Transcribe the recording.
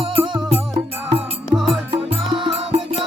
নাম ভজ নাম।